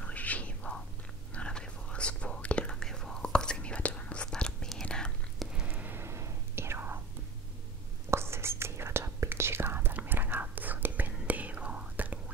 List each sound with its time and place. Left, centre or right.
0.0 s whispering: left
5.7 s a sound: right
6.0 s whispering: right
8.1 s whispering: right